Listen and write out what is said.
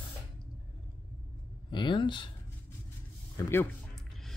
And here we go.